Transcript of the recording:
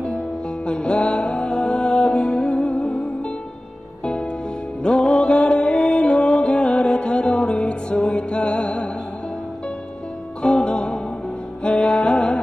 I love you. 逃れ逃れたどり着いたこの部屋。